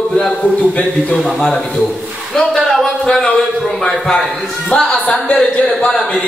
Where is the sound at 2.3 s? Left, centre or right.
Centre.